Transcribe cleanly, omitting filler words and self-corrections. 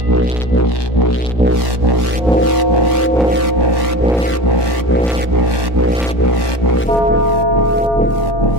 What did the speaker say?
(no speech)